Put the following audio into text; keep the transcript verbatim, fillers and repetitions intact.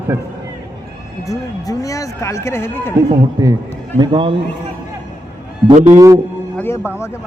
Junior কালকের heavy এই খেলেছে। মুহূর্তে মেঘল দলীয় আগে বাবাকে।